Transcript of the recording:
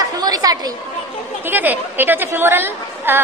Femoris artery, ঠিক আছে? এটা হচ্ছে ফিমোরাল।